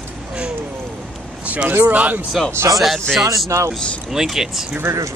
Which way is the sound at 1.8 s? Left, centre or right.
Right.